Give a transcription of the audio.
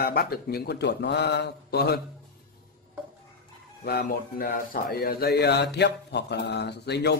bắt được những con chuột nó to hơn. Và một sợi dây thép hoặc là dây nhôm.